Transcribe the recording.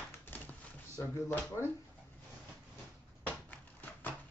So good luck, buddy.